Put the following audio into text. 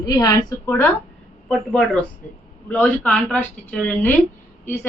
Hands కూడా పట్టు border వస్తుంది. బ్లౌజ్ కాంట్రాస్ట్ ఇచ్చాడండి. ఈ.